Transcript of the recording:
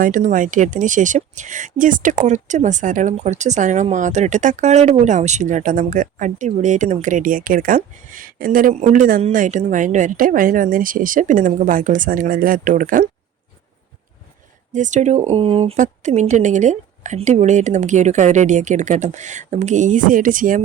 നന്നായിട്ടൊന്ന് വഴറ്റിയെടുത്തതിന് ശേഷം ജസ്റ്റ് കുറച്ച് മസാലകളും കുറച്ച് സാധനങ്ങളും മാത്രം ഇട്ട്, തക്കാളിയുടെ പോലും ആവശ്യമില്ല കേട്ടോ. നമുക്ക് അടിപൊളിയായിട്ട് നമുക്ക് റെഡിയാക്കി എടുക്കാം. എന്തായാലും ഉള്ളി നന്നായിട്ടൊന്ന് വഴണ്ട് വരട്ടെ. വഴണ്ട് വന്നതിന് ശേഷം പിന്നെ നമുക്ക് ബാക്കിയുള്ള സാധനങ്ങളെല്ലാം ഇട്ട് കൊടുക്കാം. ജസ്റ്റ് ഒരു 10 മിനിറ്റ് ഉണ്ടെങ്കിൽ അടിപൊളിയായിട്ട് നമുക്ക് ഈ ഒരു കറി റെഡിയാക്കി എടുക്കാം കേട്ടോ. നമുക്ക് ഈസി ആയിട്ട് ചെയ്യാൻ.